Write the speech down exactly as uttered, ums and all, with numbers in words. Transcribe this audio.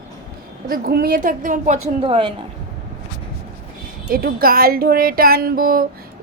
ওদের ঘুমিয়ে থাকতে আমার পছন্দ হয় না। একটু গাল ধরে টানবো।